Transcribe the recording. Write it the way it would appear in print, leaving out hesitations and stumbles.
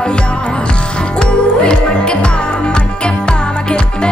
Ooh, ma che va, ma che va, ma che.